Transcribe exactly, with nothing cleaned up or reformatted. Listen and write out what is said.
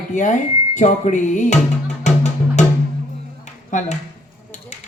ITI ચોકડી. હાલો.